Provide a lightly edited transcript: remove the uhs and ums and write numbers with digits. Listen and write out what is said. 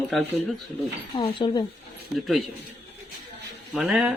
মোটাও চলবে, সরু। হ্যাঁ, চলবে। দুটোই চলবে মানে।